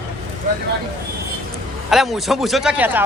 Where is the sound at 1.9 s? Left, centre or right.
Centre.